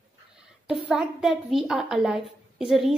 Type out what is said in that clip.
The fact that we are alive is a reason.